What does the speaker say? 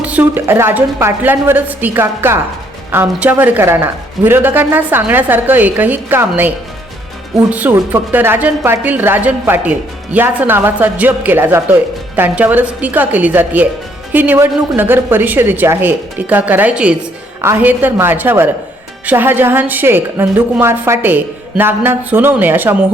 सूट राजन पाटलांवरच टीका का? आमच्यावर कराना. विरोधकांना सांगण्यासारखं एकही काम नाही. उठसूट फक्त राजन पाटील, राजन पाटील याच नावाचा जप केला जातोय, त्यांच्यावरच टीका केली जातीये. ही निवडणूक नगर परिषदेची आहे, टीका करायचीच आहे तर माझ्यावर. शहाजहान शेख, नंदकुमार फाटे, नागनाथ सोनवणे अशा.